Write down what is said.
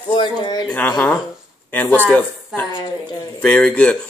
4 dirty. Uh-huh. And what's the other? 5 dirty. Very good.